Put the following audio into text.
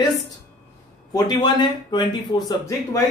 List 41 है, 24 subject wise.